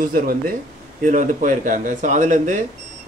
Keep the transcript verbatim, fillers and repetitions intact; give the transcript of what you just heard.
User வந்து இதில் வந்து போயிருக்காங்க. ஸோ அதுலேருந்து.